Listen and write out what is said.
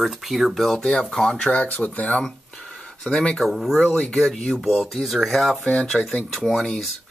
Peterbilt, they have contracts with them. So they make a really good U-bolt. These are half inch, I think 20s.